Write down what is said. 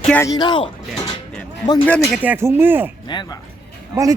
แจกอีกแล้ว แจกแจก เบิ่งเว้นนี่ก็แจกถุงมือ แม่นปะ บริ